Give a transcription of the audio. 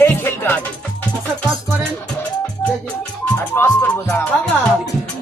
এই খেলবে আগে। আচ্ছা, টস করেন দেখি। আর টস করবো, দাঁড়াও। বাবা।